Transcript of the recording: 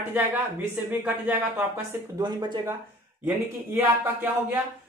जाएगा, बी से B cut जाएगा, तो आपका सिर्फ 2 ही बचेगा। यानी कि ये आपका क्या हो गया?